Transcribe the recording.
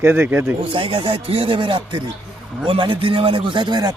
KG KG. গুছাই গাছাই থুয়ে দেবে রাত্রি, ও মানে দিনে মানে গুছাই দেবে।